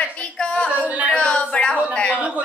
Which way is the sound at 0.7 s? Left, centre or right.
Right.